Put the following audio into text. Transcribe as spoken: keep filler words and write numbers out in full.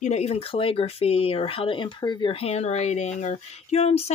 you know, even calligraphy or how to improve your handwriting, or, you know what I'm saying?